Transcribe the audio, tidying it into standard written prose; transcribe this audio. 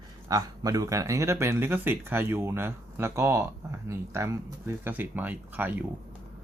อ่ะ มาดูกัน อันนี้ก็จะเป็นลิขสิทธิ์คายูนะ แล้วก็นี่แต้มลิขสิทธิ์มาคายู